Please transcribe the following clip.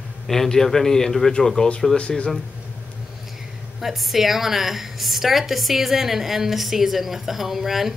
And do you have any individual goals for this season? Let's see, I want to start the season and end the season with a home run.